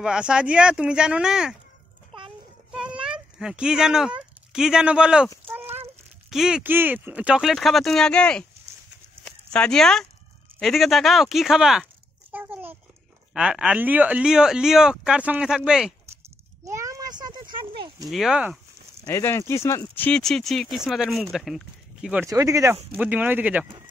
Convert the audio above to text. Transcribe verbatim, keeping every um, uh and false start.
সাজিয়া, তুমি জানো না? হ্যাঁ, কি জানো, কি জানো বলো? কি কি চকলেট খাবা তুমি আগে? সাজিয়া, এদিকে তাকাও, কি খাবা? আর আর লিও লিও লিও কার সঙ্গে থাকবে? আমার সাথে থাকবে লিও। এই দেখেন কিসমত, ছি ছি ছি, কিসমতের মুখ দেখেন কি করছে। ওইদিকে যাও বুদ্ধিমান, ওইদিকে যাও।